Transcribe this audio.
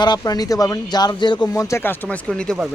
আপনারা নিতে পারবেন, যার যেরকম মন চায় কাস্টমাইজ করে নিতে পারবেন।